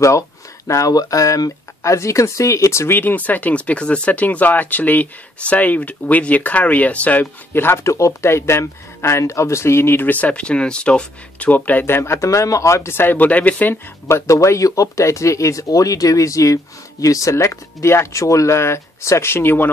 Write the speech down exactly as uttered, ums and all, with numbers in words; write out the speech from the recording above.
Well. Now, um, as you can see, it's reading settings because the settings are actually saved with your carrier, so you'll have to update them, and obviously you need reception and stuff to update them. At the moment I've disabled everything, but the way you update it is all you do is you you select the actual uh, section you want.